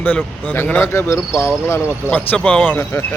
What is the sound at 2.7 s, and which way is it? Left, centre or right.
Speech, left.